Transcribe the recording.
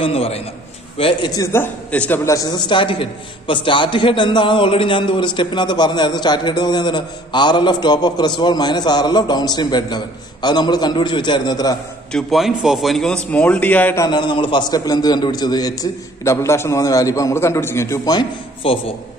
എന്ന് പറയുന്നത്. H double dash is static head. അപ്പോൾ സ്റ്റാറ്റിക് ഹെഡ് എന്താണെന്ന് ഓൾറെഡി ഞാൻ ഒരു സ്റ്റെപ്പിനകത്ത് പറഞ്ഞായിരുന്നു. സ്റ്റാറ്റിക് ഹെഡ് എന്ന് പറഞ്ഞാൽ എന്താണ്? RL of top of crest wall minus RL of downstream bed level. അത് നമ്മൾ കണ്ടുപിടിച്ച് വെച്ചായിരുന്നു. എത്ര? 2.44. എനിക്കൊന്ന് സ്മോൾ ഡി ആയിട്ടാണ് നമ്മൾ ഫസ്റ്റ് സ്റ്റെപ്പിൽ എന്ത് കണ്ടുപിടിച്ചത്? H double dash എന്ന് പറഞ്ഞ വാല്യൂ ഇപ്പോൾ നമ്മൾ കണ്ടുപിടിച്ചിരിക്കുന്നത് 2.44.